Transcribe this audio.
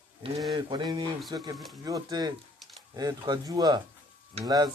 Kwa nini usiweke vitu vyote? Tukajua ni lazima.